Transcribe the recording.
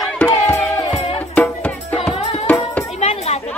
Imani kahle.